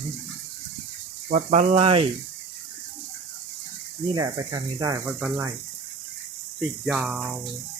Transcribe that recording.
วัดบ้านไร่ นี่แหละไปทางนี้ได้วัดบ้านไร่ ติดยาว